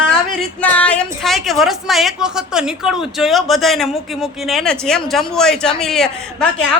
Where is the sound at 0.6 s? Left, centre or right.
Centre.